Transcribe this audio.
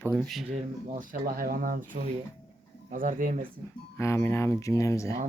Bugün. Düşüncelerimiz maşallah hayvanlarımız çok iyi. Nazar değmesin. Amin amin cümlemize.